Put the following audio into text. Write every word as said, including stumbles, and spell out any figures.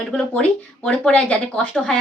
কমেন্টগুলো পড়ি, পড়ে পড়ে যাদের কষ্ট হয়।